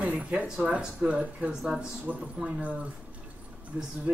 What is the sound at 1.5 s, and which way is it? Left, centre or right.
Speech, centre.